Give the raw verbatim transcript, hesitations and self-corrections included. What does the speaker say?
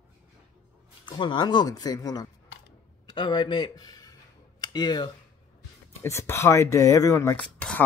Hold on, I'm going insane. Hold on. Alright, mate. Yeah. It's pie day. Everyone likes pie.